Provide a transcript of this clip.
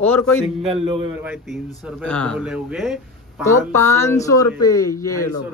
और कोई सिंगल लोगे मेरे भाई 300 रुपए, दो लोगे तो 500 रुपए। ये लो।